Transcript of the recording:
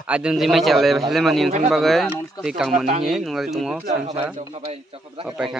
Adin di mai chalai hele mani thang bagwi tei kangmani hi nunglai tongo samsa. O paikha.